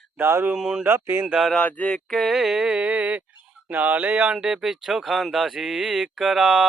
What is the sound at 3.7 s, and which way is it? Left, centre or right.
Speech, right.